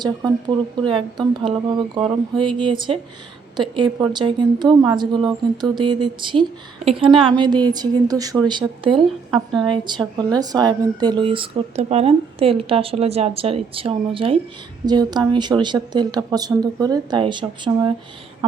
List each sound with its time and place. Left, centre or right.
0.0 s speech: centre